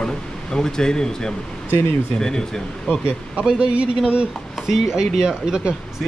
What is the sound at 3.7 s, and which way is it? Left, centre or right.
Speech, right.